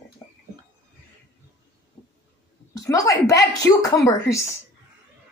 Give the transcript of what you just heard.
It smells like bad cucumbers.